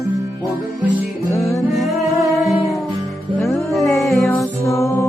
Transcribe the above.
모든 것이 은혜 은혜였소.